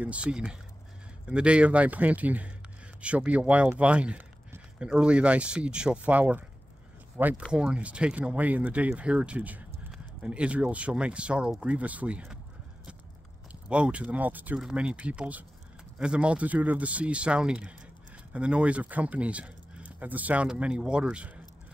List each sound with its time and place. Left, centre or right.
0.0 s speech: centre
13.5 s speech: centre